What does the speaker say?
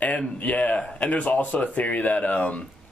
And yeah, and there's also a theory that.